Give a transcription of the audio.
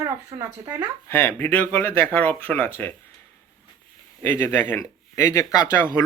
Option আছে, তাই না? হ্যাঁ, ভিডিও কলে দেখার অপশন আছে। এই যে দেখেন, এই যে কাঁচা হলুদ।